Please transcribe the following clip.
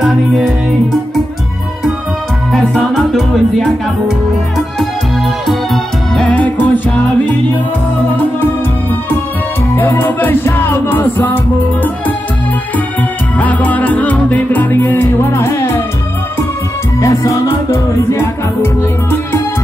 Pra ninguém, é só nós dois e acabou. É com chave de ouro eu vou fechar o nosso amor. Agora não tem pra ninguém, bora ré. É só nós dois e acabou.